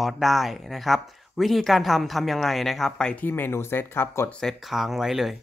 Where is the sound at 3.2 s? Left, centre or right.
Left.